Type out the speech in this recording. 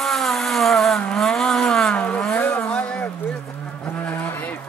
Non credo mai, questa.